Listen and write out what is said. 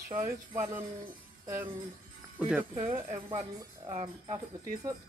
Shows, one in Udaipur and one out at the desert.